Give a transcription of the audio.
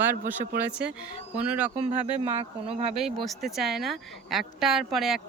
আবার বসে পড়েছে। কোনো রকমভাবে মা কোনোভাবেই বসতে চায় না, একটার পরে।